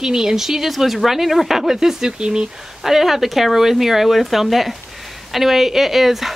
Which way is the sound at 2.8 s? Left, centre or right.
Centre.